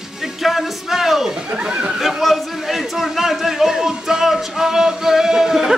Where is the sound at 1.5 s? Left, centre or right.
Right.